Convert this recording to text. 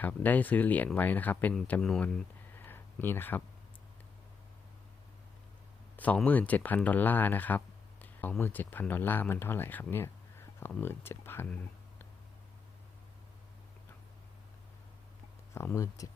ครับได้ซื้อเหรียญไว้นะครับ เป็นจำนวน นี่นะครับ 27,000 ดอลลาร์นะครับ 27,000 ดอลลาร์มันเท่าไหร่ครับเนี่ย 27,000 27,000